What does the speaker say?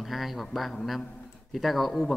2 hoặc 3 hoặc 5. Thì ta có u bằng.